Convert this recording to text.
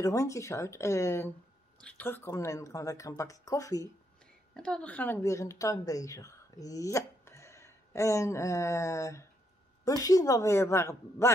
De hondjes uit en als ik terugkom neem ik een lekker een bakje koffie. En dan ga ik weer in de tuin bezig. Ja. En we zien wel weer waar.